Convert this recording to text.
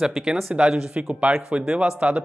A pequena cidade onde fica o parque foi devastada.